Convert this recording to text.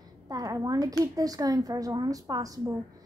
That I want to keep this going for as long as possible.